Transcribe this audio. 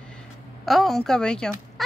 Oh, un cabello.